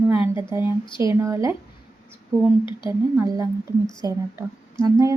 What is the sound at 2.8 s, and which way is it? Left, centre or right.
A woman's voice, centre.